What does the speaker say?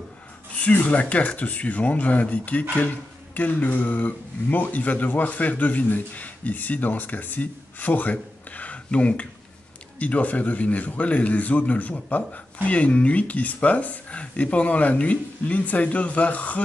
Sur la carte suivante, va indiquer quel mot il va devoir faire deviner. Ici, dans ce cas-ci, forêt. Donc, il doit faire deviner forêt, les autres ne le voient pas. Puis il y a une nuit qui se passe, et pendant la nuit, l'insider va